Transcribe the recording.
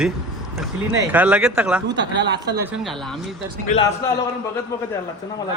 थकली नाही. काय लगेच थकला? तू थकला, लास्टला दर्शन घाला, आम्ही दर्शन. मी लास्टला आलो कारण बघत बघत यायला लागतं ना मला.